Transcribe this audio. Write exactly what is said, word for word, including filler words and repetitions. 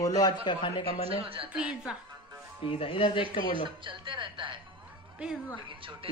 बोलो आज क्या खाने का मन है? पिज्जा। पिज्जा। इधर देख के बोलो। चलते रहता है। पिज्जा।